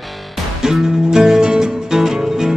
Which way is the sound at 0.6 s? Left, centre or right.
Centre.